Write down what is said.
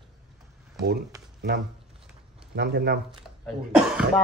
4 5. 5 thêm 5. Đấy.